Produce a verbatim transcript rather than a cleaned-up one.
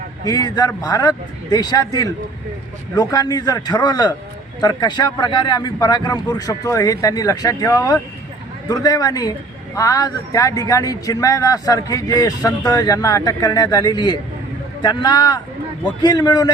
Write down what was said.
की जर भारत देशातील लोकांनी जर ठरवलं तर कशा प्रकारे आम्ही पराक्रम करू शकतो हे त्यांनी लक्षात ठेवावं. दुर्दैवाने आज त्या ठिकाणी चिन्मयदास सारखे जे संत ज्यांना अटक करण्यात आलेली आहे, त्यांना वकील मिळू नये.